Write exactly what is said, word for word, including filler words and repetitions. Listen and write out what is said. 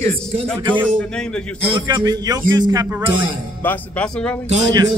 Is gonna go the name that you look up Yokis Caparelli. Bas- Basarelli? God Yeah.